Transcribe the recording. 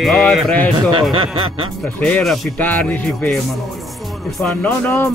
No, è presto, stasera più tardi si fermano. E fa: no, no,